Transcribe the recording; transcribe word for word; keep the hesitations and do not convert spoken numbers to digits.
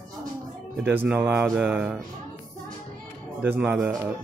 It doesn't allow the doesn't allow the uh,